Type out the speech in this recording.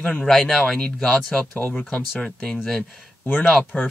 Even right now, I need God's help to overcome certain things, and we're not perfect.